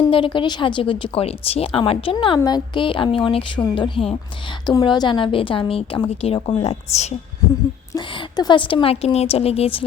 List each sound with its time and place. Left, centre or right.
0.1 s a woman's voice: left